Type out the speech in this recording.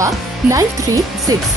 936।